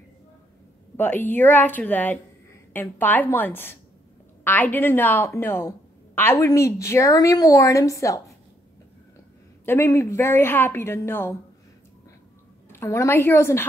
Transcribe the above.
But a year after that, and 5 months, I did not know I would meet Jeremy Morin himself. That made me very happy to know. And one of my heroes in